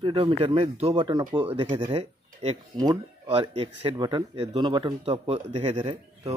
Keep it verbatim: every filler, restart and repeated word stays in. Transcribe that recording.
Speedometer में दो button आपको दिखाई दे रहे हैं, एक मोड और एक सेट बटन। ये दोनों बटन तो आपको दिखाई दे रहे हैं। तो।